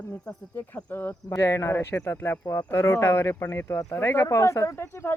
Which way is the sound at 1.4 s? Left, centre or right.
Left.